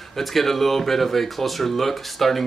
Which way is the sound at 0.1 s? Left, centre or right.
Centre.